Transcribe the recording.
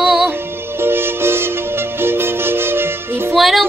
Y fueron.